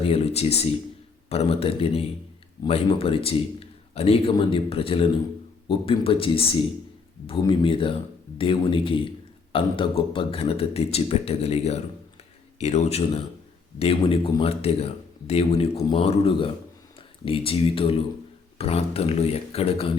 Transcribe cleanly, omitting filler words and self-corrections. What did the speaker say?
కార్యాలు చేసి పరమ తండ్రిని మహిమపరిచి అనేక మంది ప్రజలను ఒప్పింపచేసి భూమి మీద దేవునికి అంత గొప్ప ఘనత తెచ్చిపెట్టగలిగారు. ఈ రోజున దేవుని కుమార్తెగా, దేవుని కుమారుడుగా నీ జీవితంలో ప్రార్థనలో ఎక్కడ కానీ.